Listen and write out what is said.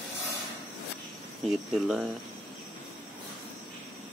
ये तेला है।